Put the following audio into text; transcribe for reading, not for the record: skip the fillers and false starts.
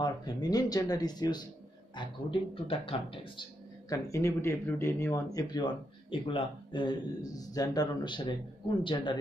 Or feminine gender is used according to the context. কারণ anybody, everybody, anyone, everyone এগুলা gender অনুসারে কোন জেন্ডারে।